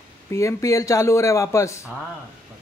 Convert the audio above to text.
PMPL चालू हो रहा है वापस। हाँ।